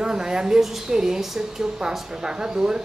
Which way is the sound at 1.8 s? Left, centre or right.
Centre.